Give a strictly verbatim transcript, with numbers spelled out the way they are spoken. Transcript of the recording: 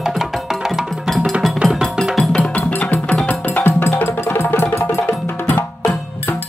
(no speech)